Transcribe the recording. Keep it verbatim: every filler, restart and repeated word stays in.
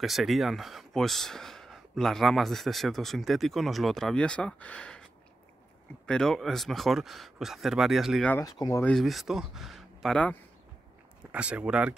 Que serían pues las ramas de este seto sintético, nos lo atraviesa, pero es mejor pues hacer varias ligadas, como habéis visto, para asegurar.